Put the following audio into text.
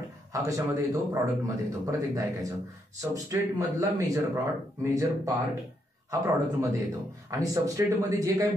हा कशामध्ये येतो? प्रॉडक्टमध्ये येतो. परत एकदा ऐकायचं, सबस्ट्रेट मधला मेजर पार्ट हा प्रॉडक्टमध्ये येतो आणि सबस्ट्रेटमध्ये जे काही